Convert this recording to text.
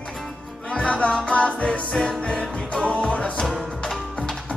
No hay nada más decente en mi corazón.